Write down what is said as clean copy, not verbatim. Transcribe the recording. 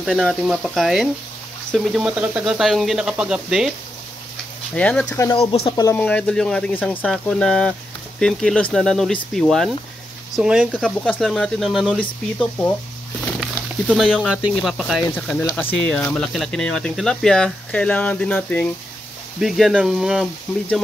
Tayo ng ating mapakain. So medyo matagal-tagal tayong hindi nakapag-update. Ayan, at saka naubos na pala mga idol yung ating isang sako na 10 kilos na Nanolis P1. So ngayon kakabukas lang natin ng Nanolis P2 po. Ito na yung ating ipapakain sa kanila kasi malaki-laki na yung ating tilapia. Kailangan din nating bigyan ng mga medyo